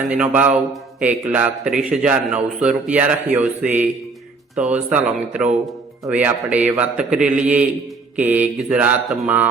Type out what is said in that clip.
ચાંદીનો ભાવ 1,30,900 રૂપિયા રહ્યો છે. તો ચાલો મિત્રો, હવે આપણે વાત કરી લઈએ કે ગુજરાતમાં.